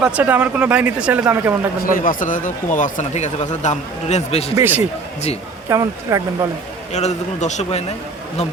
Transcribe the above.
বাচ্চাটা আমার কোনো ভাই নিতে চাইলে দামে কেমন রাখবেন বলেন? এই বাচ্চাটা তো কুমা বাচ্চা না, ঠিক আছে, বাচ্চাটার দাম রেঞ্জ বেশি, ঠিক বেশি? আছে? জি। কেমন রাখবেন বলেন? এটা যদি কোনো দর্শক ভাই নাই।